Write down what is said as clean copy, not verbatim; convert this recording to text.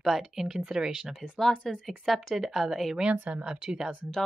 but in consideration of his losses, accepted of a ransom of $2,000.